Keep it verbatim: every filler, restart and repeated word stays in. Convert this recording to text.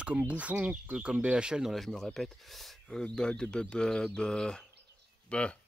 Comme Bouffon, comme B H L, non là je me répète. Euh, bah, bah, bah, bah, bah.